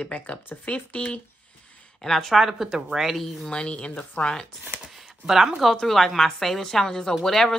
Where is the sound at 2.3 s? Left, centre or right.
Centre.